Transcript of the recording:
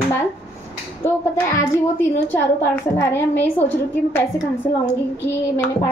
बाद। तो पता है आज ही वो तीनों चारों पार्सल आ रहे हैं। मैं ये सोच रही हूँ कि मैं पैसे कहाँ से लाऊंगी, क्योंकि मैंने।